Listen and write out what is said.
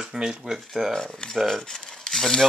Made with the vanilla.